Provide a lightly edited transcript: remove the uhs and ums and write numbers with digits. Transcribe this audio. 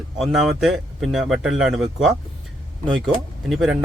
ഒന്നാമത്തെ പിന്നെ ബട്ടണിലാണ് വെക്കുക. നോക്കിക്കോ, ഇനിയിപ്പോൾ.